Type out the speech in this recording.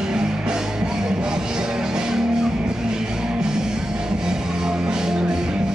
(no speech)